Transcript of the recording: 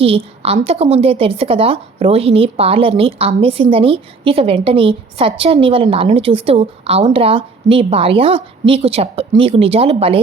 అంతకు ముందే తెలుసు కదా రోహిణి పార్లర్ని అమ్మేసిందని. ఇక వెంటనే సత్యాన్ని వాళ్ళ నాన్నను చూస్తూ, అవునరా, నీ భార్య నీకు నిజాలు భలే.